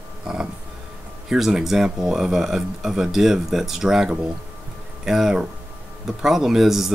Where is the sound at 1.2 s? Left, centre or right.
Centre.